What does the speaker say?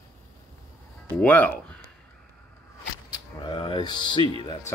Well, I see. That's